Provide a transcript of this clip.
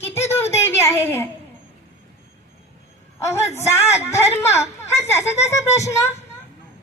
किती दुर्दैवी आहे हे. अहो, जात धर्म हा जसा तसा प्रश्न.